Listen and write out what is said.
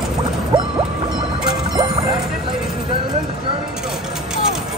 That's it, ladies and gentlemen. The journey is over.